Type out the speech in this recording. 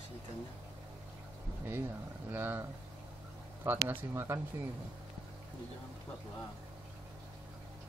Ikannya. Iya, lah telat ngasih makan sih. Ya, jangan telat lah.